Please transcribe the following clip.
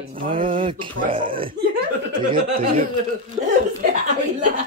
Okay. Dig it, dig it.